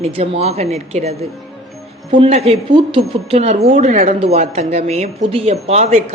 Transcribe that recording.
நிஜமாக நிற்கிறது. புன்னகை பூத்து புத்துணர்வோடு நடந்து வா தங்கமே. புதிய பாதை.